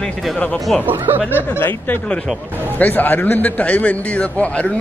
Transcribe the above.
ശരിയല്ലടാ, പോവാം. വലുതായിട്ട് ലൈറ്റ് ആയിട്ടുള്ള ഒരു ഷോപ്പ്. ഗൈസ്, അരുണിന്റെ ടൈം എൻഡ് ചെയ്തപ്പോ അരുൺ.